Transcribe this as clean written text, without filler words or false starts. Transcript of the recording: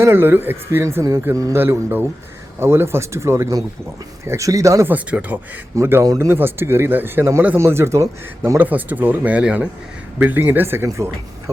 അങ്ങനെയുള്ളൊരു എക്സ്പീരിയൻസ് നിങ്ങൾക്ക് എന്തായാലും ഉണ്ടാവും. അതുപോലെ ഫസ്റ്റ് ഫ്ലോറിലേക്ക് നമുക്ക് പോകാം. ആക്ച്വലി ഇതാണ് ഫസ്റ്റ് കേട്ടോ. നമ്മൾ ഗ്രൗണ്ടിൽ നിന്ന് ഫസ്റ്റ് കയറി. പക്ഷേ നമ്മളെ സംബന്ധിച്ചിടത്തോളം നമ്മുടെ ഫസ്റ്റ് ഫ്ലോർ മേലെയാണ്, ബിൽഡിങ്ങിന്റെ സെക്കൻഡ് ഫ്ലോർ.